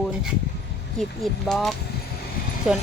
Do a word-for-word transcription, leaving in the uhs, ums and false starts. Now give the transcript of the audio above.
น หยิบอิฐบล็อก ส่วน